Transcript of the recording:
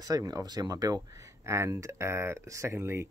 Saving obviously on my bill, and secondly,